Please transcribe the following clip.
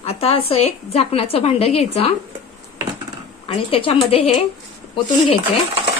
आता असं एक झाकणाचं भांडं घ्यायचं आणि त्याच्यामध्ये हे ओतून घ्यायचे.